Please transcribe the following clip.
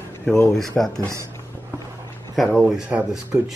You always got this, gotta always have this good.